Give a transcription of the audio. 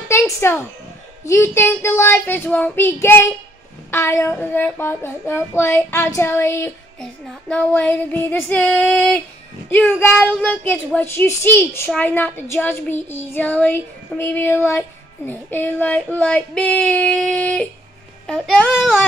Think so. You think the life is won't be gay. I don't deserve my play. I'm telling you, there's not no way to be the same. You gotta look at what you see. Try not to judge me easily. Maybe like me.